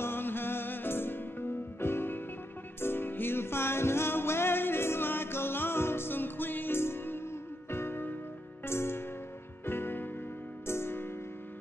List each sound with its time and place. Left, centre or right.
0.0 s music: left